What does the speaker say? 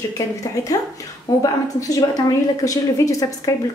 التركات بتاعتها. وبقى ما تنسوش بقى تعملوا like و share للفيديو، subscribe.